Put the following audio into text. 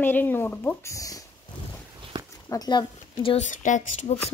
मेरे नोटबुक्स, मतलब जो टेक्स्ट बुक्स।